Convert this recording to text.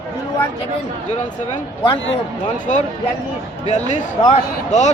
017 017 14 14 42 42 10। 10।